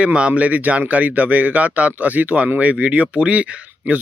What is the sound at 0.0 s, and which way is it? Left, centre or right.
Speech, right.